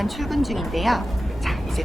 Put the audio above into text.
출근 중인데요. 자, 이제.